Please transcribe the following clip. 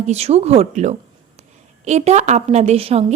কিছু ঘটল, এটা আপনাদের সঙ্গে।